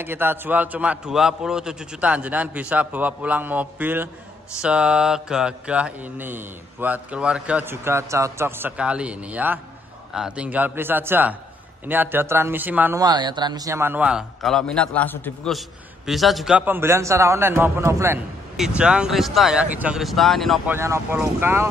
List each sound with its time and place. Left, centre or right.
0.0 s mantra: centre
16.1 s a man's voice: centre
18.8 s mantra: centre